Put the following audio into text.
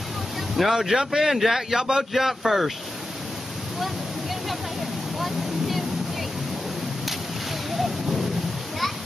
No, jump in, Jack. Y'all both jump first. One, you're gonna jump right here. 1, 2, 3.